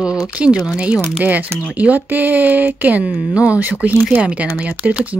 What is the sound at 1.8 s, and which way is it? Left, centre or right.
Speech, right.